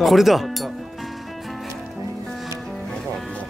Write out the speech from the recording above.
これだ。